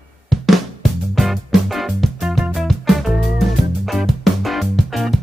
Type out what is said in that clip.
(no speech)